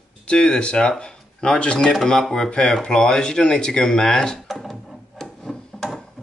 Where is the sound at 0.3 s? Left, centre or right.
Left.